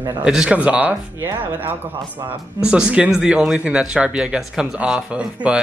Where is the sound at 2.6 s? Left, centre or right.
Centre.